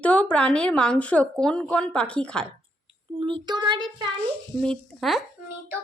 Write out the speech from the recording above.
মৃত প্রাণীর মাংস কোন কোন পাখি খায়? মৃত মানে প্রাণী। হ্যাঁ। মৃত।